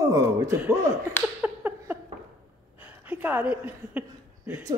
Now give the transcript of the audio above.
Oh, it's a book. I got it. It's